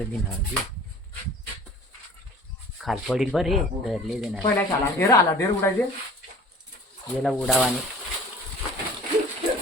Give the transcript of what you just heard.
खाल पडील बरे धरले. पहिल्या शाला देर आला देर उडायचे. याला उडावाने.